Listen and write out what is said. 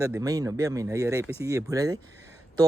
દી, મહિનો 2 મહિના એ રહી પછી એ ભૂલાઈ જાય. તો.